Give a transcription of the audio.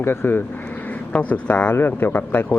ก็คือ ต้องศึกษาเรื่องเกี่ยวกับไตรโค